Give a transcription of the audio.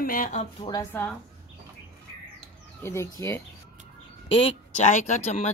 मैं अब थोड़ा सा, ये देखिए, 1 चाय का चम्मच।